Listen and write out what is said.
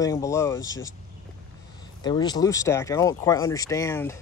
Everything below is just, they were just loose stacked. I don't quite understand.